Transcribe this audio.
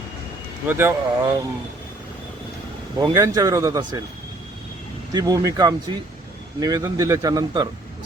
किंवा त्या भोंग्यांच्या विरोधात असेल, ती भूमिका आमची निवेदन दिल्याच्या नंतर.